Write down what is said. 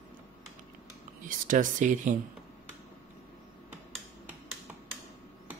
List setting.